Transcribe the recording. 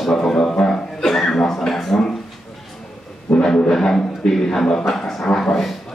Bapak-bapak telah melaksanakan, mudah-mudahan pilihan Bapak nggak salah Pak ya.